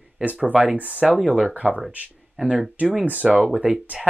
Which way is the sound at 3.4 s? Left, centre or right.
Right.